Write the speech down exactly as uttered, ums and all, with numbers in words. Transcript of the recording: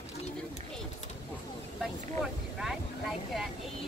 Even pace, but it's worth it, right? Like uh, eight.